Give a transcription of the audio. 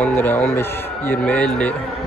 10 lira, 15, 20, 50.